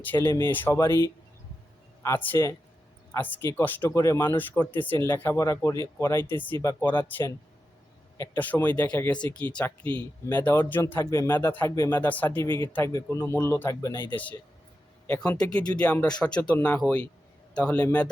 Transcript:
ছেলে মেয়ে সবারই আছে। আজকে কষ্ট করে মানুষ করতেছেন, লেখাপড়া করাইতেছি বা করাচ্ছেন, একটা সময় দেখা গেছে কি চাকরি মেধা অর্জন থাকবে, মেধা থাকবে, মেধার সার্টিফিকেট থাকবে, কোনো মূল্য থাকবে না এই দেশে। এখন থেকে যদি আমরা সচেতন না হই তাহলে মেধা।